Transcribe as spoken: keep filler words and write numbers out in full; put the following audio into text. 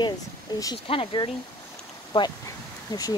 Is. She's kind of dirty, but here she is.